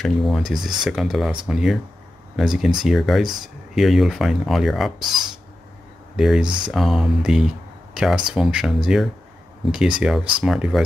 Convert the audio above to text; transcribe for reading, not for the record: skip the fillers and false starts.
You want is the second to last one here. And as you can see here guys, here you'll find all your apps. There is the cast functions here in case you have smart device.